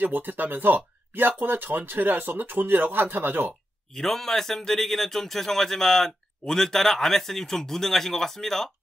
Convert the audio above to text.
못했다면서 미야코는 전체를 알 수 없는 존재라고 한탄하죠. 이런 말씀드리기는 좀 죄송하지만 오늘따라 아메스님 좀 무능하신 것 같습니다.